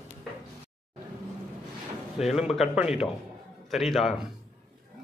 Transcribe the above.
இந்த எலும்பு கட் பண்ணிட்டோம், தெரியுதா?